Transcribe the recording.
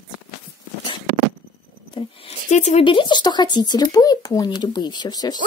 Дети, выберите, что хотите. Любые пони, любые. Все, все, все.